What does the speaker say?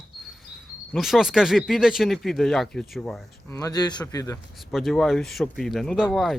Ну що, скажи, піде чи не піде, як відчуваєш? Надіюсь, що піде. Сподіваюсь, що піде. Ну давай.